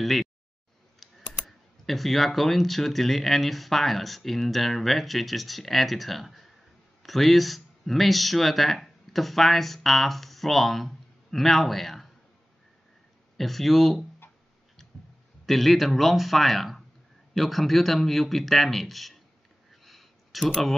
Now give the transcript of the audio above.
If you are going to delete any files in the Registry Editor, please make sure that the files are from malware. If you delete the wrong file, your computer will be damaged. To avoid